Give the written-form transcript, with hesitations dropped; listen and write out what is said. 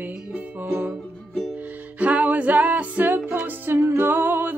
Before. How was I supposed to know?